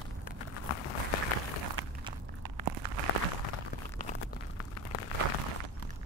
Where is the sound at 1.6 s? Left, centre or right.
Right.